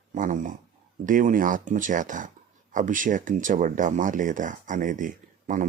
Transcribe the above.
మనము దేవుని ఆత్మచేత అభిషేకించబడ్డామా లేదా అనేది మనం.